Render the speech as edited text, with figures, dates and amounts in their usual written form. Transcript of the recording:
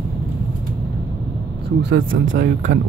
Zusatzanzeige kann.